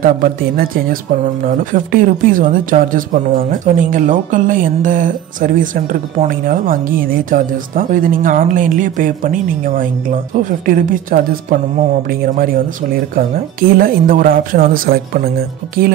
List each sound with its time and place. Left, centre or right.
0.0 s speech: right